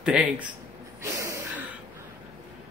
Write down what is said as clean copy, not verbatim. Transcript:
Thanks.